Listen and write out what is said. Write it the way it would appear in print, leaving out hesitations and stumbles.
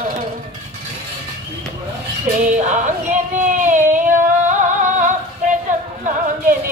Shri Anjaneya.